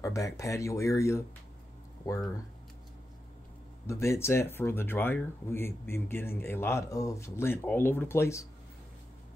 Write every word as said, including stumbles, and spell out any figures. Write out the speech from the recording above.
Our back patio area where the vent's at for the dryer. We've been getting a lot of lint all over the place.